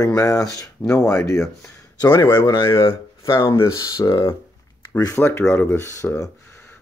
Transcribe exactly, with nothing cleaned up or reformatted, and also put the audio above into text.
Mast, no idea. So anyway, when I uh, found this uh, reflector out of this uh,